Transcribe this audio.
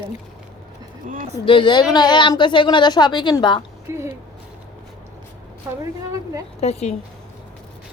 যে এগুলো আমি কইছি এগুলো তো সবই কিনবা। সবারই কেনা লাগবে। তা কি?